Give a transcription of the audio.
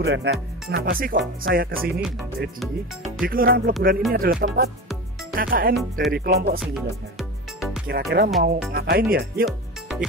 Nah, kenapa sih kok saya kesini? Nah, jadi di Kelurahan Pleburan ini adalah tempat KKN dari kelompok 9. Nah, kira-kira mau ngapain ya? Yuk.